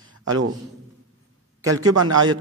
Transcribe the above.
Alor, kelke bann ayat.